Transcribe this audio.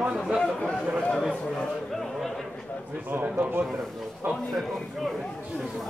Mislim da je to potrebno u tom trenutku.